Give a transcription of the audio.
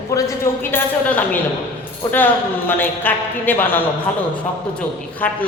উপরে যে চৌকিটা আছে ওটা নামিয়ে নেবো। ওটা মানে কাঠ কিনে বানানো, ভালো শক্ত চৌকি, খাট।